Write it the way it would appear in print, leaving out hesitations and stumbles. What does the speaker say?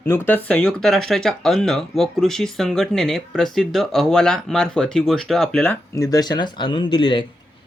नुकतंच संयुक्त राष्ट्राच्या अन्न व कृषी संघटनेने प्रसिद्ध अहवालामार्फत ही गोष्ट आपल्याला निदर्शनास आणून दिलेली आहे.